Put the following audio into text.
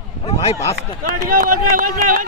ভাই বাসটা।